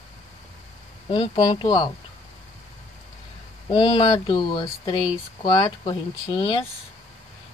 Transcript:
Um ponto alto. Uma, duas, três, quatro correntinhas.